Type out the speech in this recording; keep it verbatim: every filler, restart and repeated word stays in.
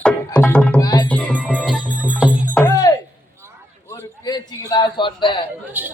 அடி பாவி. ஏய், ஒரு பேச்சுக்கு தான் சொன்னேன்.